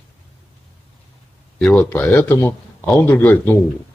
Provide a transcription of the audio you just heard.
И вот поэтому, а он вдруг говорит, ну,